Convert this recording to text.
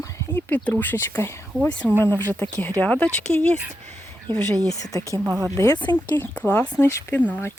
І петрушечкою. Ось у мене вже такі грядочки є. І вже є такий молодесенький, класний шпинат.